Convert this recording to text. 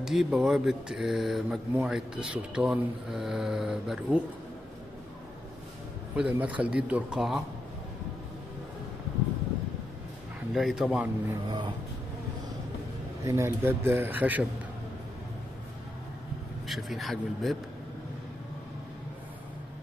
دي بوابة مجموعة السلطان برقوق، وده المدخل، دي الدور قاعة. هنلاقي طبعا هنا الباب ده خشب، شايفين حجم الباب.